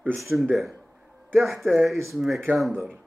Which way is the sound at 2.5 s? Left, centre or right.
Right.